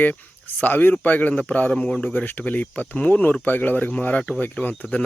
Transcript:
1000 ರೂಪಾಯಿಗಳಿಂದ ಪ್ರಾರಂಭಗೊಂಡು ಗರಿಷ್ಠ ಬೆಲೆ 2300 ರೂಪಾಯಿಗಳವರೆಗೆ ಮಾರಾಟವಾಗಿರುವಂಥದ್ದನ್ನು.